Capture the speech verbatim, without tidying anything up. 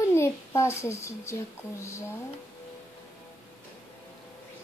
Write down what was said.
Connais pas Cecilia Cosa.